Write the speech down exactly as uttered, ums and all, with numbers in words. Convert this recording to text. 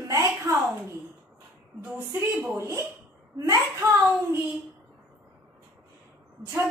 मैं खाऊंगी, दूसरी बोली मैं खाऊंगी। झगड़ा।